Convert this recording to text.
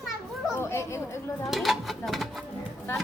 ও, এগুলো দাও, দাও।